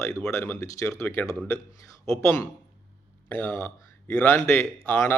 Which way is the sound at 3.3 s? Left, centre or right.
Left.